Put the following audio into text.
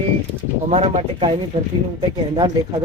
અમારા માટે કાયમી ભરતીનું કંઈક એંધાણ દેખાતું.